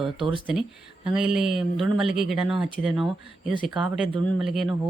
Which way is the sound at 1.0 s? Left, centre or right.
Centre.